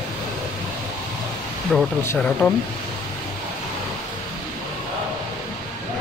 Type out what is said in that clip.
Hotel Sheraton.